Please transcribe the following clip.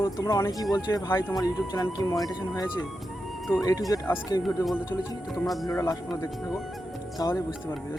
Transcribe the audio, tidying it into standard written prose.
তো তোমরা অনেকেই বলছো ভাই তোমার ইউটিউব চ্যানেল কি মনিটাইজেশন হয়েছে? তো A to Z আজকে এই ভিডিওতে বলতে চলেছি। তো তোমরা ভিডিওটা লাস্ট পর্যন্ত দেখতে থাকো, তাহলে বুঝতে পারবে।